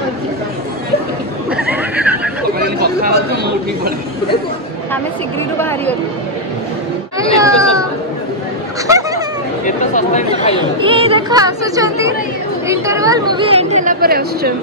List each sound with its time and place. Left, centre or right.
1.5 s neigh: centre
2.6 s chatter: right
5.6 s speech: centre
7.3 s baby cry: centre
8.8 s chatter: centre
9.7 s chatter: centre
10.6 s speech: centre